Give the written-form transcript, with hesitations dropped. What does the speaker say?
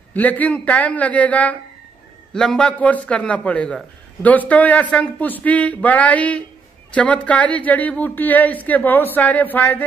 लेकिन टाइम लगेगा, लंबा कोर्स करना पड़ेगा। दोस्तों, यह शंखपुष्पी बड़ा ही चमत्कारी जड़ी बूटी है। इसके बहुत सारे फायदे।